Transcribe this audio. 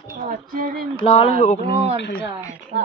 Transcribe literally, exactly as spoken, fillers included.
La le ho ok.